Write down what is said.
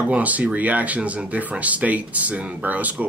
You're gonna see reactions in different states, and bro, it's gonna